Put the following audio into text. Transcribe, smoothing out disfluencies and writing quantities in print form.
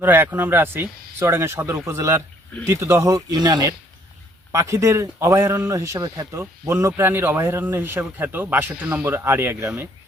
এখন আমরা আছি চুয়াডাঙ্গা সদর উপজেলার তিতুদহ ইউনিয়নের পাখিদের অভয়ারণ্য হিসেবে খ্যাত, বন্যপ্রাণীর অভয়ারণ্য হিসেবে খ্যাত 62 নম্বর আড়িয়া গ্রামে।